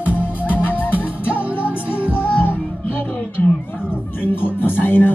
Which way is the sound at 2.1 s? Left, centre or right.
Left.